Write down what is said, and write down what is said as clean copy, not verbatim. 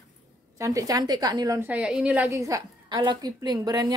Cantik-cantik Kak nilon saya. Ini lagi Kak, ala Kipling, brandnya.